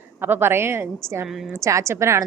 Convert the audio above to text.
അപ്പോൾ പറയും ചാച്ചപ്പനാണ്.